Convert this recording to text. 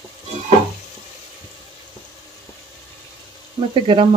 ಮತ್ತು ಗರಂ.